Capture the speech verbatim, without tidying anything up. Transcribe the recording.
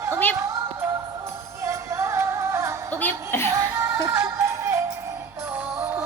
อุ๊บอิบ อุ๊บอิบ